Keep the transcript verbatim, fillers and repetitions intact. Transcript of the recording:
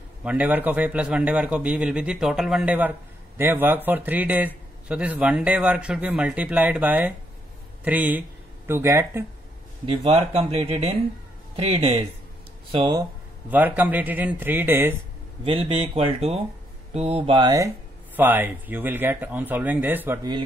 One day work of A plus one day work of B will be the total one day work. They have worked for three days. So this one day work should be multiplied by three to get the work completed in three days. So work completed in three days will be equal to two by five. You will get on solving this, what we will